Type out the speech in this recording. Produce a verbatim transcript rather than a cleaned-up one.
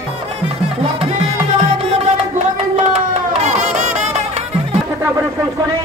లక్ష్మీనారాయణ గోవింద. నక్షత్రం పురస్కరించుకొని.